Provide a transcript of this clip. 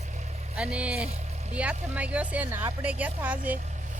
અને દિયાથમાં ગયો છે અને આપણે ગયા હતા આજે.